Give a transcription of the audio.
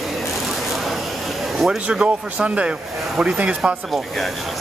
What is your goal for Sunday? What do you think is possible?